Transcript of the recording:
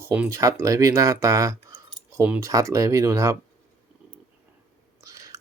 คมชัดเลยพี่หน้าตา คมชัดเลยพี่ดูนะครับ